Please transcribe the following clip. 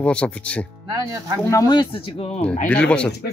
버섯 붙이. 나는 콩나무에서 지금 네, 밀버섯.